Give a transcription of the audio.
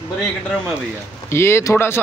Break drum है भैया। ये थोड़ा सा।